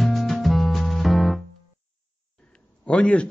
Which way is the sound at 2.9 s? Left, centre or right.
Centre.